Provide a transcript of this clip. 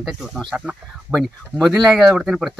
ಅಂತ ಇವತ್ತು ನಾವು ಸ್ಟಾರ್ಟ್ ಬನ್ನಿ. ಮೊದಲನೇ ಹೇಳ್ಬಿಡ್ತೀನಿ, ಪ್ರತಿ.